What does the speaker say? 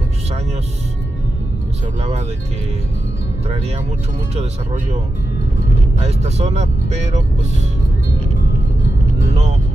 Muchos años se hablaba de que traería mucho, mucho desarrollo a esta zona, pero pues no.